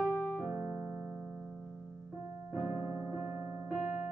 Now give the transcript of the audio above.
(no speech)